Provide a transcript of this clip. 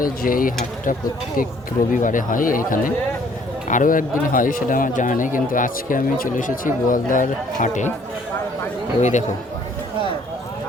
যে এই হাটটা প্রত্যেক রবিবারে হয়, এখানে আরও একদিন হয় সেটা আমার জানা নেই, কিন্তু আজকে আমি চলে এসেছি বোয়ালদার হাটে। ওই দেখো।